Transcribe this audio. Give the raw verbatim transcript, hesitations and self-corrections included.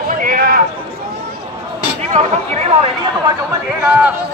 乜嘢啊？葉劉淑儀你落嚟呢一度係做乜嘢㗎？